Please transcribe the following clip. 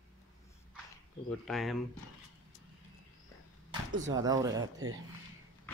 کیونکہ ٹائم زیادہ ہو رہیا ایتھے۔